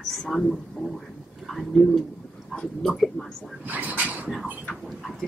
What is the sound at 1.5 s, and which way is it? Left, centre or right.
Speech, centre.